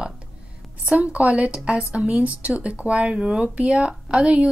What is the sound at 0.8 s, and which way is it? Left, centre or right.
A woman's voice, right.